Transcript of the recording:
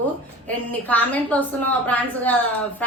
ఎన్ని కామెంట్లు వస్తున్నావు ఫ్రాన్స్.